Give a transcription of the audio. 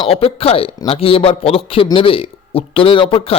অপেক্ষায়, নাকি এবার পদক্ষেপ নেবে? উত্তরের অপেক্ষায়।